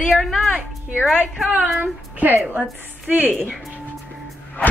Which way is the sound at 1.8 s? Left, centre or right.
Right.